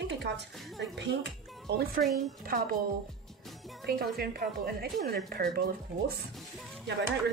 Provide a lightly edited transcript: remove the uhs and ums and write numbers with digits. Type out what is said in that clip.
I got like pink, olive green, purple, pink, olive green, purple, and I think another purple, of course. Yeah, but I don't really.